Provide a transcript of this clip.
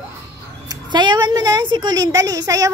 Sayawan mo na lang si Colleen. Dali, sayawan.